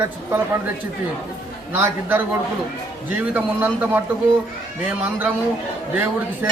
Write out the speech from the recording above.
చిప్పల పండు తెచ్చి నాకిద్దరు కొడుకులు. జీవితం ఉన్నంత మట్టుకు మేమందరము దేవుడికి.